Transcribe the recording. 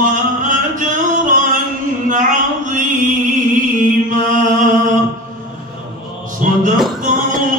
وأجرا عظيما. صدق.